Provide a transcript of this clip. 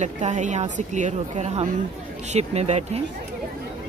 लगता है यहाँ से क्लियर होकर हम शिप में बैठें।